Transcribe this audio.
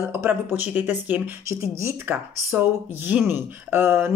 Opravdu počítejte s tím, že ty dítka jsou jiný.